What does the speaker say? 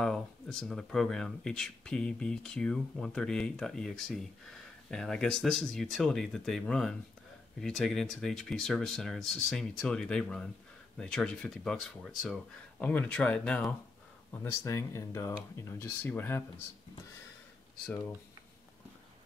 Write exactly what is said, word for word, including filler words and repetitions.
It's another program, H P B Q one thirty-eight dot E X E. And I guess this is the utility that they run. If you take it into the H P Service Center, it's the same utility they run, and they charge you fifty bucks for it. So I'm gonna try it now on this thing and, uh, you know, just see what happens. So.